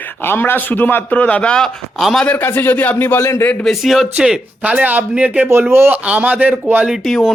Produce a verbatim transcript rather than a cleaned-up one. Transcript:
আমরা শুধুমাত্র দাদা, আমাদের কাছে যদি আপনি বলেন রেট বেশি হচ্ছে, তাহলে আপনাকে বলবো আমাদের কোয়ালিটি।